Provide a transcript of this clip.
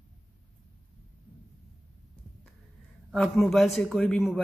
आप मोबाइल से कोई भी मोबाइल।